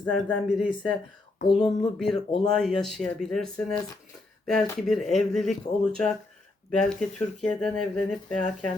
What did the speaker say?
Sizlerden biri ise olumlu bir olay yaşayabilirsiniz. Belki bir evlilik olacak. Belki Türkiye'den evlenip veya kendi